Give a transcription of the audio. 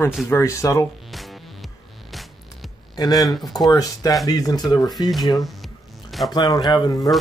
Is very subtle. And then, of course, that leads into the refugium. I plan on having